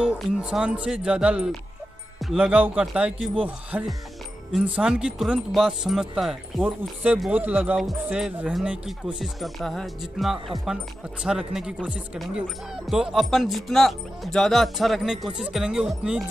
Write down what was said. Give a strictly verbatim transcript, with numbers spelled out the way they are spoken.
तो इंसान से ज़्यादा लगाव करता है कि वो हर इंसान की तुरंत बात समझता है और उससे बहुत लगाव से रहने की कोशिश करता है। जितना अपन अच्छा रखने की कोशिश करेंगे तो अपन जितना ज़्यादा अच्छा रखने की कोशिश करेंगे उतनी।